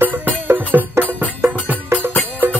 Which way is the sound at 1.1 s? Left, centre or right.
Left.